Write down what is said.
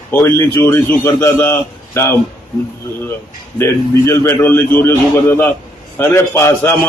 ઓઇલની ચોરી શું કરતા હતા? ડીઝલ પેટ્રોલની ચોરીઓ શું કરતા હતા? અરે પાસામાં.